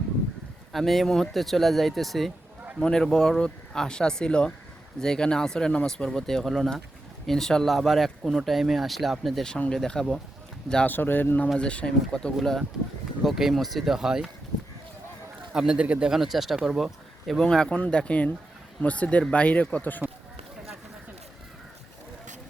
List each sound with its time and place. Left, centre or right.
0.7 s speech: centre
10.8 s speech: left
11.5 s speech: centre
12.4 s speech: centre
15.5 s speech: centre
17.4 s speech: centre